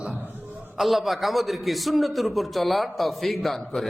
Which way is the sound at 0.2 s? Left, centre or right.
Right.